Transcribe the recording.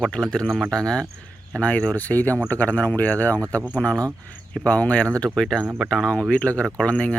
பட்டாலும் திருந்த மாட்டாங்க. ஏன்னா இது ஒரு செய்தியாக மட்டும் கடந்துட முடியாது. அவங்க தப்பு பண்ணாலும் இப்போ அவங்க இறந்துட்டு போயிட்டாங்க. பட் ஆனால் அவங்க வீட்டில் இருக்கிற குழந்தைங்க.